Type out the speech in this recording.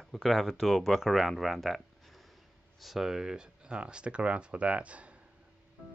We're gonna have to do a workaround around that. So stick around for that.